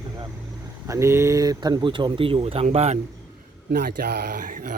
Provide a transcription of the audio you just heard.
นะครับ อันนี้ท่านผู้ชมที่อยู่ทางบ้าน น่าจะ